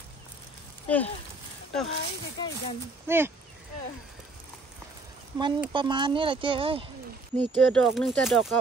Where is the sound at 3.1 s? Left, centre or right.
Centre.